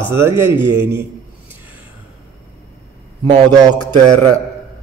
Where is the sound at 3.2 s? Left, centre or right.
Right.